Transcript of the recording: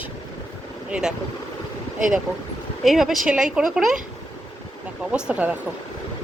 এই দেখো, এই দেখো, এইভাবে সেলাই করে করে দেখো অবস্থাটা দেখো।